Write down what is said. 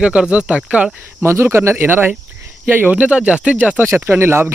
कर्ज तात्काळ मंजूर करण्यात येणार आहे. या योजनेचा जास्तीत जास्त शेतकऱ्यांनी लाभ.